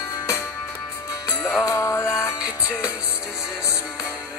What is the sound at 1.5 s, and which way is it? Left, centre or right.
Music, left.